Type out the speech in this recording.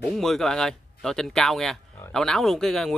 40 các bạn ơi, đo trên cao nha. Đầu áo luôn cái.